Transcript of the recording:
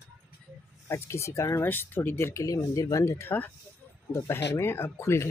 आज किसी कारणवश थोड़ी देर के लिए मंदिर बंद था दोपहर में, अब खुल गया।